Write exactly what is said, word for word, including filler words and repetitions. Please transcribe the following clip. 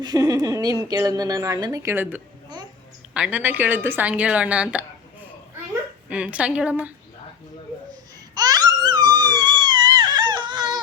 ನೀನು ಕೇಳೋದು, ನಾನು ಅಣ್ಣನ ಕೇಳಿದ್ದು, ಅಣ್ಣನ ಕೇಳಿದ್ದು ಸಾಂಗ್ ಹೇಳೋಣ ಅಂತ. ಹ್ಞೂ, ಸಾಂಗ್ ಹೇಳಮ್ಮ.